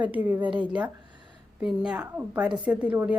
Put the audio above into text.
പറ്റി വിവരമില്ല. പിന്നെ പരസ്യത്തിലൂടെ.